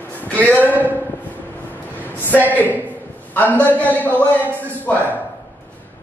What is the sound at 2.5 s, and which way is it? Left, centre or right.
A man's voice, left.